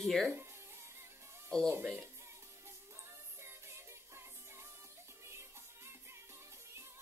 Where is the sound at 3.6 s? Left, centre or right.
Right.